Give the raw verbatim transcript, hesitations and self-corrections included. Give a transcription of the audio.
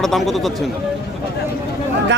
দাম কত চাচ্ছেন?